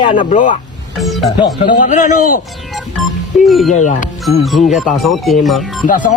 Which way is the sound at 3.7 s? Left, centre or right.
Left.